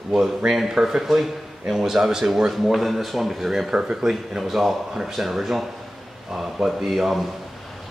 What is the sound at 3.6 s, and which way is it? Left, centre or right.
Speech, right.